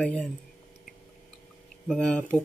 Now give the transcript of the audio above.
Ayan. Mga.